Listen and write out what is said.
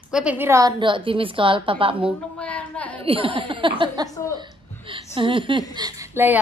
Kowe ping pira, Nduk, di miss call bapakmu? Lumayan enak. Lah ya.